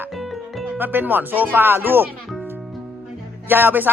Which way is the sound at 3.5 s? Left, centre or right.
Right.